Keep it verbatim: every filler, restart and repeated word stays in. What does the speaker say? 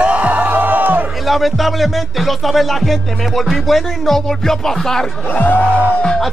Y lamentablemente lo sabe la gente, me volví bueno y no volvió a pasar.